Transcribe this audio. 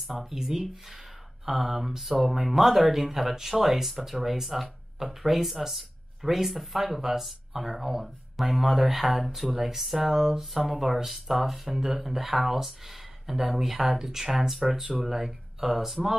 Not easy. So my mother didn't have a choice but to raise the five of us on her own. My mother had to like sell some of our stuff in the house, and then we had to transfer to like a small